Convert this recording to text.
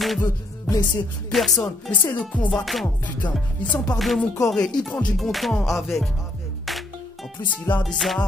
Ne veut blesser personne, mais c'est le combattant, putain. Il s'empare de mon corps et il prend du bon temps avec. En plus, il a des armes.